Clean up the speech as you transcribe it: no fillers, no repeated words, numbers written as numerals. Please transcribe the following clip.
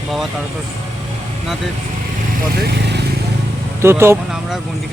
বাবা তারকেশ্বরনাথের পথে। তো এখন আমরা গন্ডি।